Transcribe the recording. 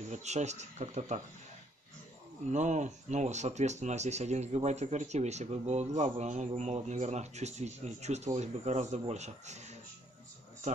6, как-то так. Но, ну, соответственно, здесь 1 гигабайт оперативы, если бы было 2, оно бы, наверное, чувствовалось бы гораздо больше. Так.